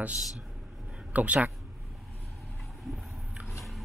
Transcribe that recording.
Cổng sạc.